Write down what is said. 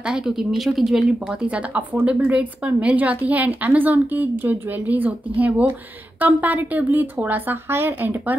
है, क्योंकि मीशो की ज्वेलरी बहुत ही ज़्यादा अफोर्डेबल रेट्स पर मिल जाती है एंड अमेजोन की जो ज्वेलरीज होती हैं वो कंपैरेटिवली थोड़ा सा हायर एंड पर।